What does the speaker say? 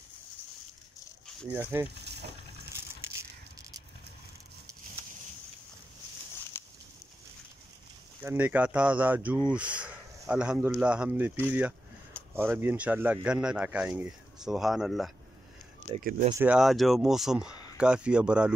गन्ने का ताज़ा जूस अल्हम्दुलिल्लाह हमने पी लिया और अभी इंशाअल्लाह गन्ना ना खाएंगे। सुबहान अल्लाह। लेकिन वैसे आज मौसम काफ़ी अबरालू।